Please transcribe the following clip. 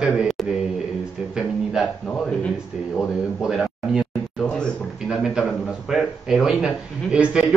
De feminidad, ¿no? O de empoderamiento, porque finalmente hablan de una superheroína. Yo